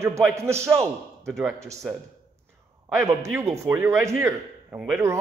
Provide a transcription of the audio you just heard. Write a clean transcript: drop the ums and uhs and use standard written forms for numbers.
Your bike in the show, the director said. I have a bugle for you right here, and later